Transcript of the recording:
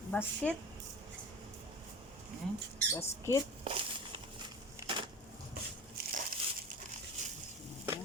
Basket. Basket.